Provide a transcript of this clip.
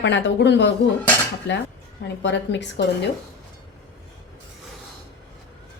आपण आता उघडून बघू आपला आणि परत मिक्स करून देऊ.